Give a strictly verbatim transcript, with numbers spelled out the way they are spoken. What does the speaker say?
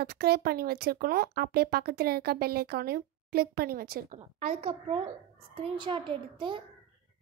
Subscribe பண்ணி வச்சுருக்கணும். அப்படியே பக்கத்தில் இருக்க பெல் ஐக்கானையும் கிளிக் பண்ணி வச்சுருக்கணும். அதுக்கப்புறம் ஸ்க்ரீன்ஷாட் எடுத்து.